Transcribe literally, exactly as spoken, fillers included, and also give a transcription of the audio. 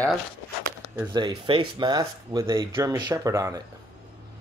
Have is a face mask with a German Shepherd on it.